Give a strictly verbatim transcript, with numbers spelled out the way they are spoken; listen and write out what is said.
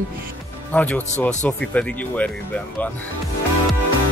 Nagyot szól, Szofi pedig jó erőben van.